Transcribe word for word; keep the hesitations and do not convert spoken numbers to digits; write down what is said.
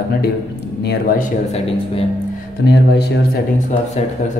अपने near by share settings में। तो near by share settings को आप सेट कर सकते।